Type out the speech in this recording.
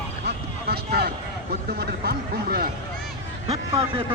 Master মধ্যমাঠের পান কুমড়া।